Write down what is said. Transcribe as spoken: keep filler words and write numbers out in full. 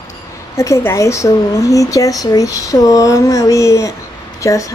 Okay guys, so he just reached home. We just